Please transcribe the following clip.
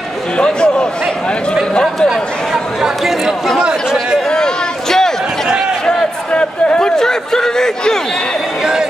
Underhook. Underhook. Come on, Chad. Chad! Chad, snap the head. Put your hips underneath you!